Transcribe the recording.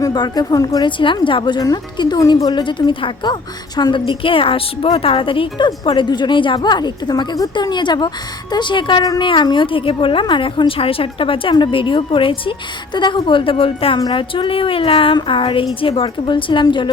আমি বরকে ফোন করেছিলাম যাবো জন্য, কিন্তু উনি বললো যে তুমি থাকো, সন্ধ্যার দিকে আসবো তাড়াতাড়ি, একটু পরে দুজনেই যাব আর একটু তোমাকে ঘুরতেও নিয়ে যাব। তো সে কারণে আমিও থেকে পড়লাম। আর এখন 7:30 বাজে, আমরা বেরিয়েও পড়েছি। তো দেখো বলতে বলতে আমরা চলেও এলাম। আর এই যে বরকে বলছিলাম চলো।